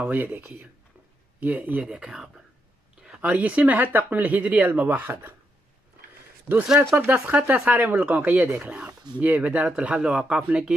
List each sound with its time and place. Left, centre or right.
0.1 s speech: right; by 2.4 s centre
3.2 s speech: right
6.8 s speech: right
7.1 s speech: right